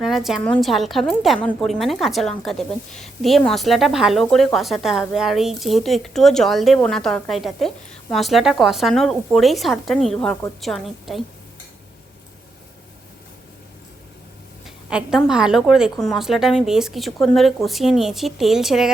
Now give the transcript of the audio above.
আপনারা যেমন ঝাল খাবেন তেমন পরিমাণে কাঁচা লঙ্কা দেবেন। দিয়ে মশলাটা ভালো করে কষাতে হবে। আর এই যেহেতু একটুও জল দেবো না তরকারিটাতে, মশলাটা কষানোর উপরেই স্বাদটা নির্ভর করছে অনেকটাই। একদম ভালো করে দেখুন মশলাটা আমি বেশ কিছুক্ষণ ধরে কষিয়ে নিয়েছি, তেল ছেড়ে।